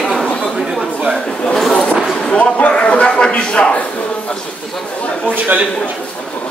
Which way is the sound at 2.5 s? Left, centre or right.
Left.